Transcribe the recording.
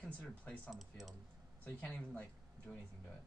Considered placed on the field, so you can't even like do anything to it.